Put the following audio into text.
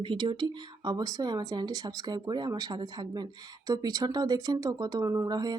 ভিডিওটি, অবশ্যই আমার চ্যানেলটি সাবস্ক্রাইব করে আমার সাথে থাকবেন। তো পিছনটাও দেখছেন তো কত নোংরা হয়ে।